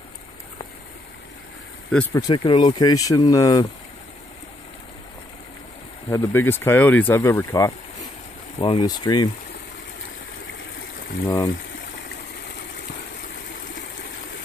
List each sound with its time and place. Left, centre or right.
2.1 s speech: centre
6.0 s speech: centre
11.2 s speech: centre